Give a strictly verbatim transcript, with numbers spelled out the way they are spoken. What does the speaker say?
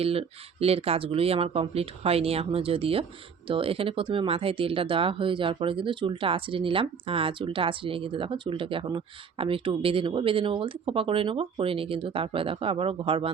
তেলের কাজগুলোই আমার কমপ্লিট হয়নি এখনও যদিও। তো এখানে প্রথমে মাথায় তেলটা দেওয়া হয়ে যাওয়ার পরে কিন্তু চুলটা আঁচড়ে নিলাম। আর চুলটা আঁচড়ে নিয়ে কিন্তু দেখো চুলটাকে এখনও আমি একটু বেঁধে নেবো, বেঁধে নেবো বলতে খোপা করে নেবো, করে নিয়ে কিন্তু তারপরে দেখো আবারও ঘর।